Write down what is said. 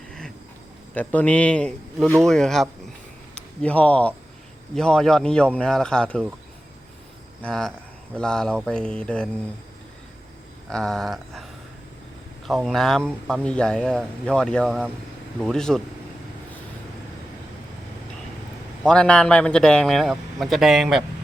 แต่ตัวนี้รู้ๆอยู่ครับ ยี่ห้อ ยี่ห้อยอดนิยมนะฮะราคาถูก นะฮะเวลาเราไปเดิน เข้าห้องน้ำปั๊มใหญ่ๆก็ยี่ห้อเดียวครับ หรูที่สุด พอนานๆไปมันจะแดงเลยนะครับ มันจะแดงแบบ